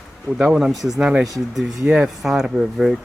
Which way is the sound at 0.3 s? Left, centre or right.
Centre.